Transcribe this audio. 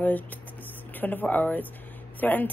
hours, threatened.